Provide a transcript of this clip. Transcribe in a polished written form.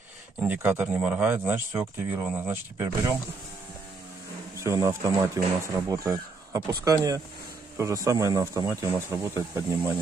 Индикатор не моргает, значит, все активировано. Значит, теперь берем. Все на автомате у нас работает опускание. То же самое на автомате у нас работает поднимание.